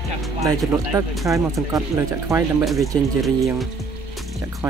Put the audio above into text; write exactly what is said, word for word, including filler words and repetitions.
ដែលជ្រលក់ទឹកហើយមកសង្កត់លើចាក់ខ្វៃដើម្បីឲ្យវាចេញជារាងចាក់ខ្វៃ។